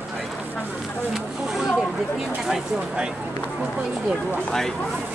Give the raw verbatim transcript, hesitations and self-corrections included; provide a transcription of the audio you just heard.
これもうここ入れるでけんだけど、はい。ここ入れるわ。はい。